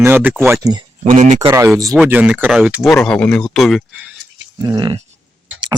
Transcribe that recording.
Неадекватні. Вони не карають злодія, не карають ворога, вони готові.